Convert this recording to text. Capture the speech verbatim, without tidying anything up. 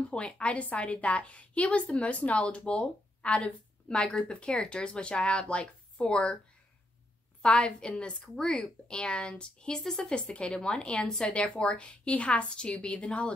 Point, I decided that he was the most knowledgeable out of my group of characters, which I have like four, five in this group, and he's the sophisticated one, and so therefore he has to be the knowledgeable.